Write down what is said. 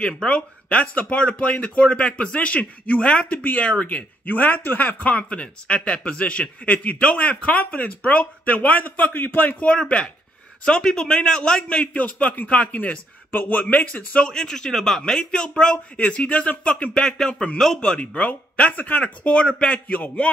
Bro. That's the part of playing the quarterback position. You have to be arrogant. You have to have confidence at that position. If you don't have confidence, bro, then why the fuck are you playing quarterback? Some people may not like Mayfield's fucking cockiness, but what makes it so interesting about Mayfield, bro, is he doesn't fucking back down from nobody, bro. That's the kind of quarterback you want.